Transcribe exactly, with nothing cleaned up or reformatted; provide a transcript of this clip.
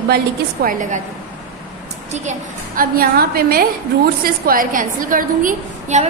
बार लिख के स्क्वायर लगा दी, ठीक है। अब यहाँ पे मैं रूट से स्क्वायर कैंसिल कर दूंगी। यहाँ पे।